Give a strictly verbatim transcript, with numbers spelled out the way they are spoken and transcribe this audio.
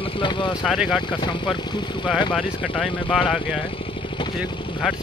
मतलब सारे घाट का संपर्क टूट चुका है। बारिश का टाइम है, बाढ़ आ गया है। एक घाट।